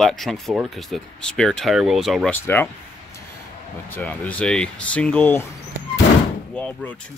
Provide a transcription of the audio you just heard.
Flat trunk floor because the spare tire well is all rusted out. But there's a single Walbro